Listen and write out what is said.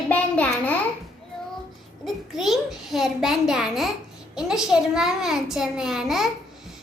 ബാൻഡാണ്. ഇത് cream hair ബാൻഡാണ്. എന്റെ ഷെർമാമ വാങ്ങിച്ചു തന്നെയാണ്.